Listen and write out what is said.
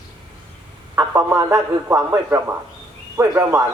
อัปปมาทะคือความไม่ประมาท ไม่ประมาท